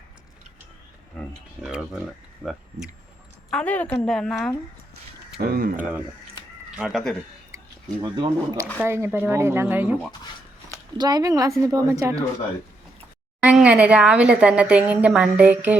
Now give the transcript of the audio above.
ഇത് കുഴപ്പമില്ല. ഇതാ. അത് എടുക്കണ്ടേ അണ്ണാ? അതൊന്നും വേണ്ട. ആ കത്തിട്ട്. കൊത്തി കൊണ്ട് കൊടുക്കാം. കഴിഞ്ഞ പരിപാടിയെല്ലാം കഴിഞ്ഞു. ഡ്രൈവിംഗ് ക്ലാസ്സിന് പോകുമ്പോൾ ചേട്ടൻ. കൊടുത്താൽ മതി. അങ്ങനെ രാവിലെ തന്നെ തെങ്ങിന്റെ മണ്ടയൊക്കെ.